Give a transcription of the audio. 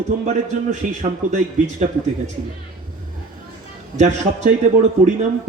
প্রথমবারের জন্য সেই সাম্প্রদায়িক বীজটা পুঁতে গেছিল, যার সবচাইতে বড় পরিণাম।